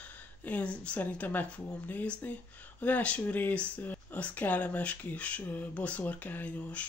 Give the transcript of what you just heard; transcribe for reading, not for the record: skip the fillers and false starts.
Én szerintem meg fogom nézni. Az első rész az kellemes kis boszorkányos.